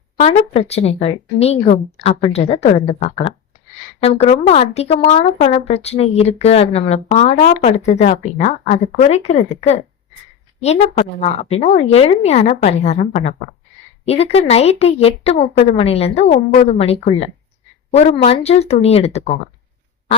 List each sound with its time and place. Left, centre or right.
0.2 s speech: left